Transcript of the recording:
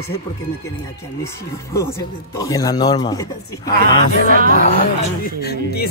Sé por qué me tienen aquí a mí si yo puedo hacer de todo. ¿Y en la norma? Sí. Ah, de verdad. Sí.